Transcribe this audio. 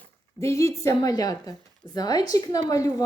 Дивіться, малята, зайчик намалював.